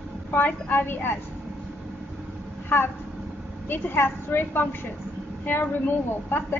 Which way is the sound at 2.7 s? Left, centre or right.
Left.